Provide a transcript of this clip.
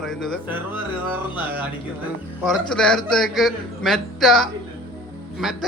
പറയുന്നത്. സെർവർ എറർന്നാ കാണിക്കുന്നത്. കുറച്ച് നേരത്തേക്ക് മെറ്റ.